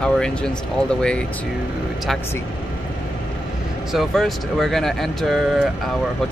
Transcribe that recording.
Our engines all the way to taxi. So first we're gonna enter our hotel.